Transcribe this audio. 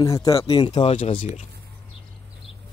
انها تعطي إنتاج غزير.